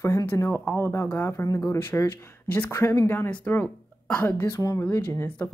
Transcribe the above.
For him to know all about God, for him to go to church, just cramming down his throat this one religion and stuff.